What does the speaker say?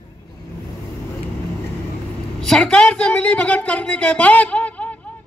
सरकार से मिली भगत करने के बाद।